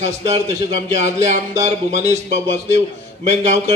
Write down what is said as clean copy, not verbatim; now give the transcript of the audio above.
खासदार तशेंच आमचे आदले आमदार भुमानेश बाब वासुदेव गांवकर.